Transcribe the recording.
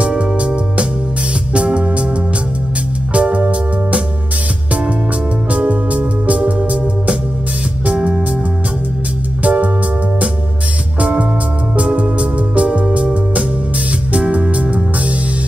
(no speech)